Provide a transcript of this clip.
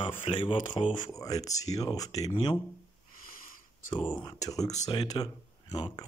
Flavor drauf als hier auf dem hier. So, die Rückseite, ja, kann